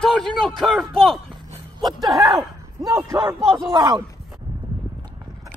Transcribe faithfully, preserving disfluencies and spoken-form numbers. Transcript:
Told you no curveball! What the hell? No curveballs allowed!